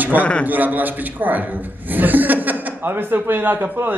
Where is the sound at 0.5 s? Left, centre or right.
Right.